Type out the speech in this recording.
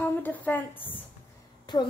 Defense.